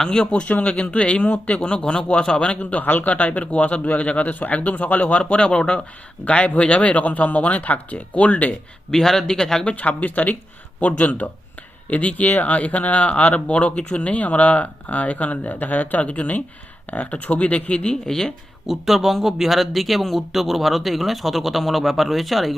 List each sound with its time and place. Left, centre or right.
0.0 s speech: centre; by 8.5 s left
8.9 s speech: centre
9.6 s speech: left; by 18.3 s centre
18.6 s speech: centre